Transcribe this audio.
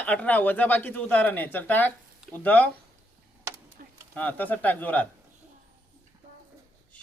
18 वजाबाकीचं उदाहरण आहे. चल टाक उद्धव. हा, तसं टाक जोरात.